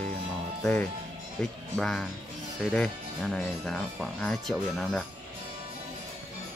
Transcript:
X3 CD. Em này giá khoảng 2 triệu Việt Nam đồng.